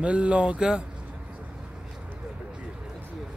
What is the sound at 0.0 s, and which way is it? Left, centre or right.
Speech, right.